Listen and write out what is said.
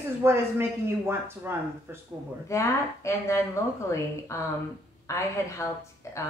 This is what is making you want to run for school board. That, and then locally, I had helped.